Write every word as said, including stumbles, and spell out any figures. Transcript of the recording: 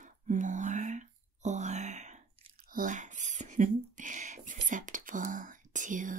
more or less susceptible to